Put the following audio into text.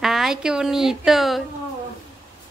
Ay, qué bonito.